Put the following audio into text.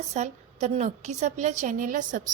असाल तर नक्कीच आपल्या चॅनेलला.